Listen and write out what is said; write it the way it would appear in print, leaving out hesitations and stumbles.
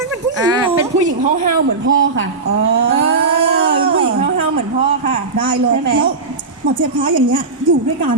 เป็นผู้หญิงห้าวๆเหมือนพ่อค่ะ อ๋อ เออเป็นผู้หญิงห้าวๆเหมือนพ่อค่ะ ได้เลย ใช่ไหม แล้วหมอเจี๊ยบคะอย่างเงี้ยอยู่ด้วยกัน